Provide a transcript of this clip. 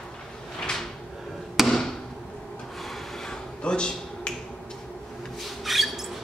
Deutsch.